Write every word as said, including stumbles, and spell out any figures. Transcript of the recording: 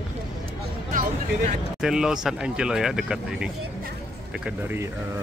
Castello San Angelo ya, dekat ini. Dekat dari uh,